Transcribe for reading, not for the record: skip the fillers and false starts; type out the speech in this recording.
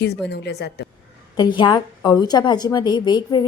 बनवलं जातं. तर ह्या अळूच्या भाजीमध्ये वेगवेगळे.